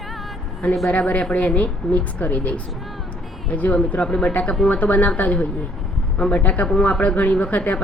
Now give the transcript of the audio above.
અને બરાબર આપણે એને મિક્સ કરી દઈશું. જુઓ મિત્રો, આપણે બટાકા પૌવા તો બનાવતા જ હોઈએ, પણ બટાકા પૌવા આપણે ઘણી વખતે.